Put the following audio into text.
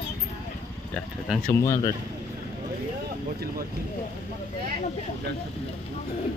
Udah datang semua, lur.